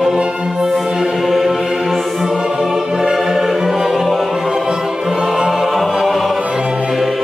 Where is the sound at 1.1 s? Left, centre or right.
Centre.